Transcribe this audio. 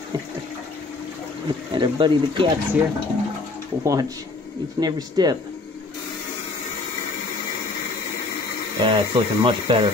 And our buddy the cat's here. Watch each and every step. Yeah, it's looking much better.